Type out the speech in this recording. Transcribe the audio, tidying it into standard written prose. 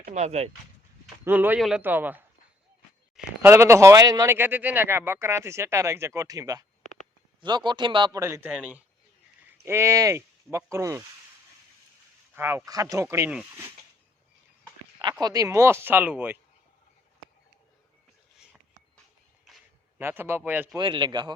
પેટમાં જાય. હું લોહીયું લેતો આવા. હવે બધું હવાઈ મને કહેતી હતી ને કે આ બકરાથી સેટા રાખજે કોઠીંબા. જો કોઠીંબા આપણે લીધા એની. એ બકરું હાવ ખાધોકડીનું આખો દી મોસ ચાલુ હોય. નાથા બાપુ આજ પોર લેગા હો.